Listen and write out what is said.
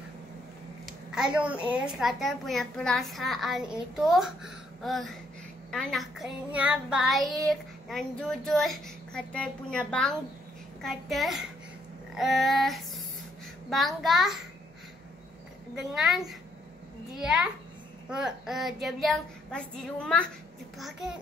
Aduh, Miss, kata punya perasaan itu anaknya baik dan jujur, kata punya bangga dengan dia. Dia bilang pas di rumah dipakai.